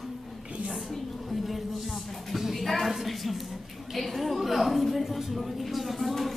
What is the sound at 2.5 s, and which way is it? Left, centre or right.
A woman's voice, centre.